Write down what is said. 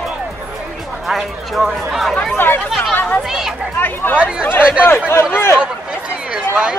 I enjoy my work. Why do you enjoy that? You've been doing this for over 50 years, right?